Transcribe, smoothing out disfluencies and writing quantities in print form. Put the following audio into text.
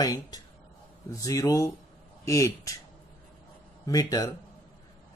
0.08 meter.